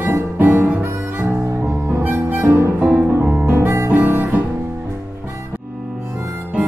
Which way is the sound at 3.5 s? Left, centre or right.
Right.